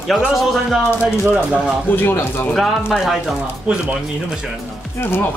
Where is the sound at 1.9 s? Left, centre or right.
Left.